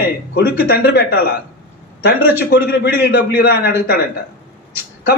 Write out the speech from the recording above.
కొడుకు తండ్రి పెట్టాలా? తండ్రి వచ్చి కొడుకుని బీడీలు డబ్బులు ఇరా అని అడుగుతాడంట.